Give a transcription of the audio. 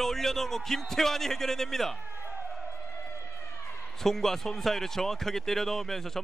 올려놓은 거 김태환이 해결해냅니다. 손과 손 사이를 정확하게 때려 넣으면서.